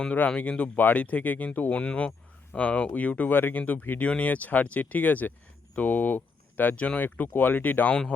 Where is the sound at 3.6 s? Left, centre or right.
Left.